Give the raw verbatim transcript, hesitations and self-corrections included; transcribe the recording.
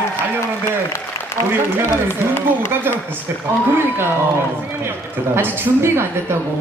달려오는데 우리 음향 감독님 눈 보고 깜짝 놀랐어요. 어, 그러니까요. 어, 대단하다. 아직 준비가 안 됐다고.